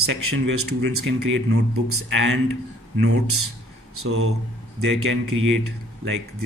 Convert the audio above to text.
Section where students can create notebooks and notes. So they can create like